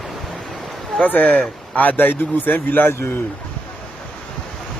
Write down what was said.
Ça c'est à Daïdougou, c'est un village de.